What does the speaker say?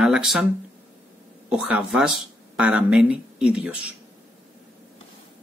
Άλλαξαν, ο Χαβάς παραμένει ίδιος.